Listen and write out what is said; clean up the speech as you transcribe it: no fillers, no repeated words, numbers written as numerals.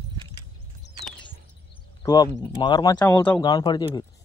तो अब मगरमच्छ बोलता अब गांड फाड़ दिया फिर।